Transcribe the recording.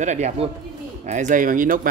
Rất là đẹp luôn. Đấy, dây bằng inox.